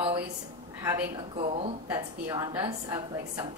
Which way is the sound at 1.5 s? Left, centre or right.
Right.